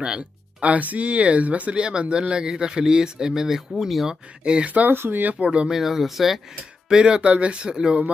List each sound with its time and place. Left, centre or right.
0.0 s music: centre
0.7 s speech: right; by 4.2 s centre
4.5 s speech: right
4.9 s speech: right
5.2 s speech: right
5.7 s speech: centre
6.9 s speech: centre